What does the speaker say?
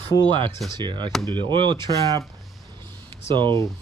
Full access here. I can do the oil trap. So.